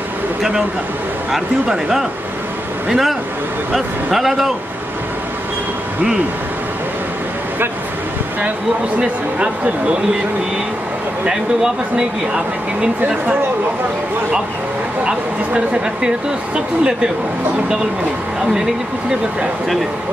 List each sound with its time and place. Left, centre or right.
1.3 s a man's voice: centre
9.0 s speech: right
15.0 s speech: centre